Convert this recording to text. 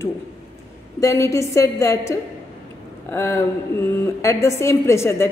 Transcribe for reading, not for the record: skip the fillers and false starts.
Then it is said that at the same pressure, that